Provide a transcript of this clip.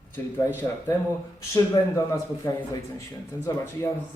Czyli 20 lat temu, przybędą na spotkanie z Ojcem Świętym. Zobacz, ja